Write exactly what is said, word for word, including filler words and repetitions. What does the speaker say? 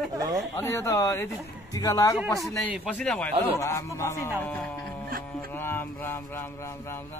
अनि यो त यति टिका लगाएको पसिनै पसिना भयो त। राम राम राम राम राम राम।